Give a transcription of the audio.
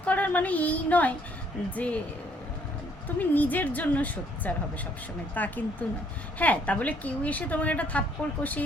করার মানে এই নয় যে তুমি নিজের জন্য সোচ্চার হবে সবসময়, তা কিন্তু নয়। হ্যাঁ, তা বলে কেউ এসে তোমাকে একটা থাপ্পড় কষিয়ে।